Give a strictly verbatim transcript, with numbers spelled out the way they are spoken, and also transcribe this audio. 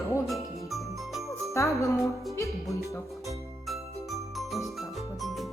Кольорові квіти. Ставимо відбиток. Ось так, подивіться.